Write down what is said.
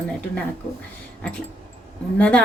అన్నట్టు నాకు అట్లా ఉన్నదా.